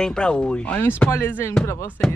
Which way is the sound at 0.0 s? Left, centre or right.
Left.